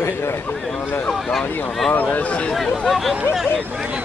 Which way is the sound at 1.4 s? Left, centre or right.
Left.